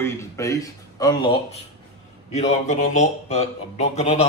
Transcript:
Queen's Beast, a lot. You know, I've got a lot, but I've not got enough.